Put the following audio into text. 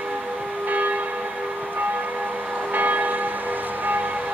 (no speech)